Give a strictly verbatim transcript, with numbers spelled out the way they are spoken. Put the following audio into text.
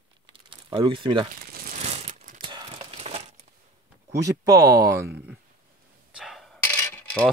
아, 여기 있습니다. 자, 구십 번. 자,